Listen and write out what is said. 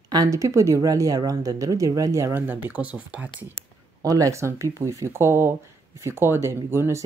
And the people, they rally around them. They don't they rally around them because of party. Unlike some people, if you call them, you're going to say.